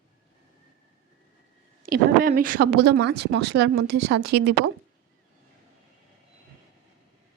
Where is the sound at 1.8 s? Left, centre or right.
Right.